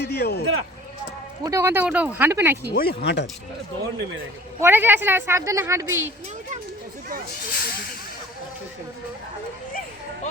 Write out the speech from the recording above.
উঠে ওখান থেকে ওটো হাঁটবে নাকি? ওই হাঁটাচ্ছে। পড়ে যাস না, সাবধানে হাঁটবি।